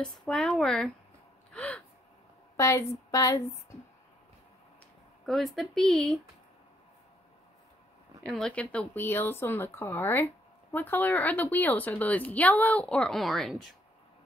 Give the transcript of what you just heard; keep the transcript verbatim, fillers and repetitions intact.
This flower. Buzz, buzz goes the bee. And look at the wheels on the car. What color are the wheels? Are those yellow or orange?